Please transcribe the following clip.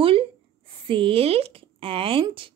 Silk and